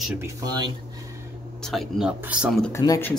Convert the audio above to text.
Should be fine. Tighten up some of the connections.